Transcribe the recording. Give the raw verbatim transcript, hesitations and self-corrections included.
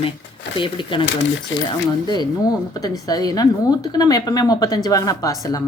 அப்போ எப்படி கணக்கு வந்துச்சு? அவங்க வந்து நூ முப்பத்தஞ்சு சதவீதம்னா நூற்றுக்கு நம்ம எப்போவுமே முப்பத்தஞ்சு வாங்கினா பாஸ் இல்லாமல்.